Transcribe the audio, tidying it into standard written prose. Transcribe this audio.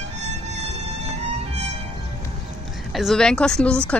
Also wer ein kostenloses